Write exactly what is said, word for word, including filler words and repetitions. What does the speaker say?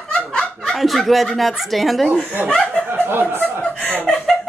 Aren't you glad you're not standing?